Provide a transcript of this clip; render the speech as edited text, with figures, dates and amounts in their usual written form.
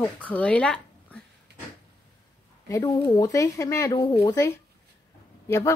หกเขยละ ไหนดูหูสิให้แม่ดูหูสิ อย่าเพิ่ง